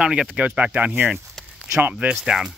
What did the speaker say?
Time to get the goats back down here and chomp this down.